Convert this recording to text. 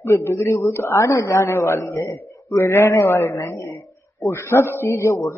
वे बिगड़ी हुई तो आने जाने वाली है, वे रहने वाली नहीं है। वो सब चीजें वो।